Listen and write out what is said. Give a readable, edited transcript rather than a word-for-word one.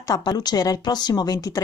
Tappa Lucera il prossimo 23